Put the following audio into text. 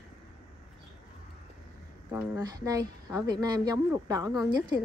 Còn đây ở Việt Nam giống ruột đỏ ngon nhất thì.